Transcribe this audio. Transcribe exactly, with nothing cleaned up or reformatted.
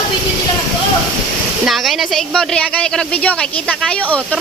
Nagay na sa igbaw diri agay ko nagvideo kay kita kayo oh.